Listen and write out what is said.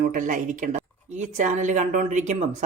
ന്യൂട്രലായിരിക്കേണ്ടത്. ഈ ചാനൽ കണ്ടുകൊണ്ടിരിക്കുമ്പം.